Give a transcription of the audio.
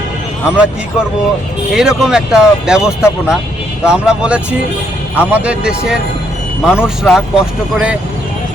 আমরা কি করব, এইরকম একটা ব্যবস্থাপনা। তো আমরা বলেছি আমাদের দেশের মানুষরা কষ্ট করে।